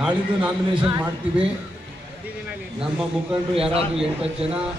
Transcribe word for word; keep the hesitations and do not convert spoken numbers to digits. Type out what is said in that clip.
ನಾಳಿದ್ದು ನಾಮಿನೇಷನ್ ಮಾಡ್ತೀವಿ. ನಮ್ಮ ಮುಖಂಡರು ಯಾರಾದರೂ ಎಂಟತ್ತು ಜನ.